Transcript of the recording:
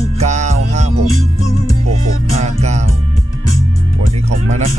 956 6659 วันนี้ขอบคุณมากนะ